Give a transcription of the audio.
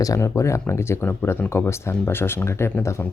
আনার পরে আপনাকে যে কোনো পুরাতন কবরস্থান বা শ্মশানঘাটে আপনি দাফন।